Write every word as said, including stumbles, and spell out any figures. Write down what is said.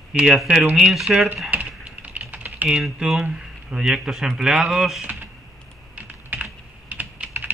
Y hacer un insert into proyectos empleados.